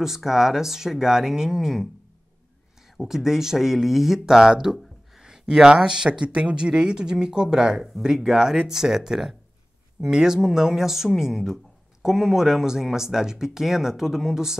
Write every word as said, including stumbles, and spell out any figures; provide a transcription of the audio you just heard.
Os caras chegarem em mim, o que deixa ele irritado e acha que tem o direito de me cobrar, brigar, et cetera, mesmo não me assumindo. Como moramos em uma cidade pequena, todo mundo